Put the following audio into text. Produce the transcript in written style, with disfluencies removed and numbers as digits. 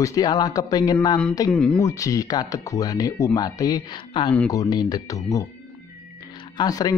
Gusti Allah kepengin nanting nguji kateguhane umate anggone ndedonga. Asring.